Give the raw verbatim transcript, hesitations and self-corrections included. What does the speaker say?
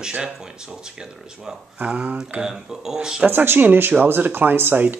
SharePoints altogether as well. Ah, okay. Um, but also, That's actually an issue. I was at a client site.